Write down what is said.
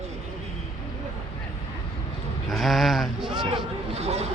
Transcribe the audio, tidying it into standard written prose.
아, 진짜.